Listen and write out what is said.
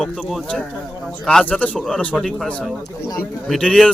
বক্তব্য হচ্ছে কাজ যাতে সঠিক কাজ হয়, মেটেরিয়াল।